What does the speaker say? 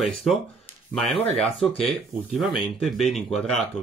Questo, ma è un ragazzo che ultimamente, ben inquadrato.